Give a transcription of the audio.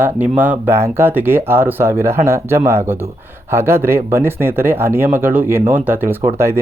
ನಿಮ್ಮ ಬ್ಯಾಂಕ್ ಖಾತೆಗೆ 6,000 ಹಣ ಜಮಾ ಆಗೋದು. ಹಾಗಾದರೆ ಬನ್ನಿ ಸ್ನೇಹಿತರೆ, ಆ ನಿಯಮಗಳು ಏನು ಅಂತ ತಿಳಿಸ್ಕೊಡ್ತಾ ಇದ್ದೀನಿ.